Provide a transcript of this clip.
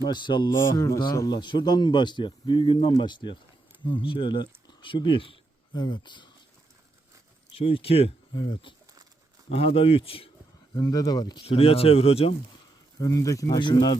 Maşallah Şurada. Maşallah. Şuradan mı başlayak? Büyüğünden başlayak. Şöyle şu bir. Evet. Şu iki. Evet. Aha da üç. Önünde de var iki tane abi. Şuraya çevir hocam. Ha, Önündekini de gör. şunlar.